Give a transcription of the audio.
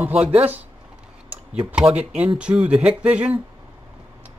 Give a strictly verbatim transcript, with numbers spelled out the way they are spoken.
Unplug this, you plug it into the Hikvision.